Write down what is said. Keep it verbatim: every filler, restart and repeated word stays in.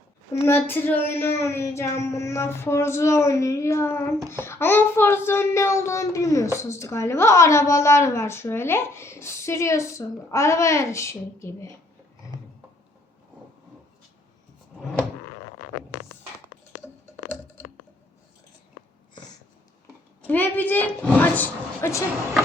Bununla tır oyunu oynayacağım. Bununla Forza oynayacağım. Ama Forza'nın ne olduğunu bilmiyorsunuz galiba. Arabalar var şöyle. Sürüyorsun. Araba yarışı gibi. Ve bir de aç aç.